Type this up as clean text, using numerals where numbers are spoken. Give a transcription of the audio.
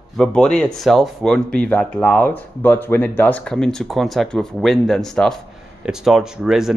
The body itself won't be that loud, but when it does come into contact with wind and stuff, it starts resonating.